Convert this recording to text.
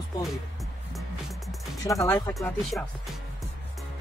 Qolmaydi. Shunaqa лайфхак larni tekshiramiz.